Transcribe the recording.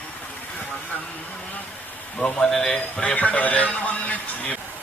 ബഹുമാന്യരെ, പ്രിയപ്പെട്ടവരെ, ഈ